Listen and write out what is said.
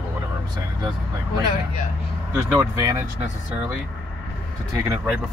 Whatever I'm saying, it doesn't like right Well, no, now. Yeah. There's no advantage necessarily to taking it right before.